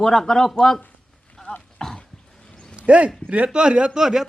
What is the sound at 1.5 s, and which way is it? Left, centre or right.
Speech, left.